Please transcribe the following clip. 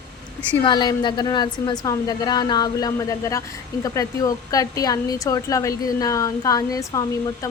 శివాలయం దగ్గర, నరసింహస్వామి దగ్గర, నాగులమ్మ దగ్గర, ఇంకా ప్రతి ఒక్కటి అన్ని చోట్ల వెలిగిన ఇంకా ఆంజనేయ స్వామి మొత్తం.